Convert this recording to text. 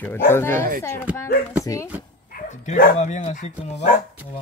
Entonces, observando, sí. ¿Cree que va bien así como va?